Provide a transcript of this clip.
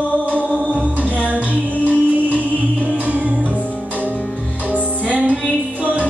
Old Algiers, send me.